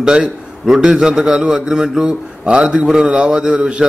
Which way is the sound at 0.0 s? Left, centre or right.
Centre.